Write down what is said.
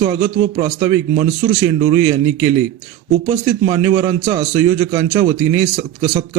स्वागत व प्रास्ताविक मनसूर शेंडोरे यांनी केले. उपस्थित मान्यवरांचा संयोजकांच्या वतीने सत्कार.